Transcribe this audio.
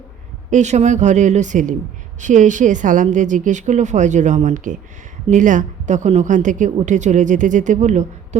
এই সময় ঘরে এলো সেলিম। সে এসে সালাম দিয়ে জিজ্ঞেস করলো ফয়জুর রহমানকে। নীলা তখন ওখান থেকে উঠে চলে যেতে যেতে বলল,